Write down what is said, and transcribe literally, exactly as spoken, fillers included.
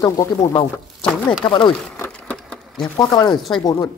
Tông có cái bồn màu trắng này các bạn ơi. Đẹp quá các bạn ơi, xoay bồn luôn.